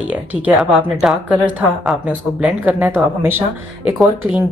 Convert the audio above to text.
है, ठीक है। अब आपने डार्क कलर था, आपने उसको ब्लेंड करना है, तो आप हमेशा एक और क्लीन।